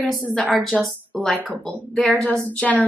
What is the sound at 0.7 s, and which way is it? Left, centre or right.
Speech, centre.